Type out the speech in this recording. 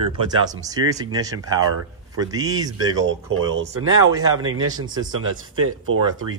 Puts out some serious ignition power for these big old coils. So now we have an ignition system that's fit for a 3